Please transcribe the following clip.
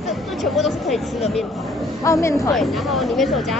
这全部都是可以吃的面团。哦，面团。对，然后里面是有加。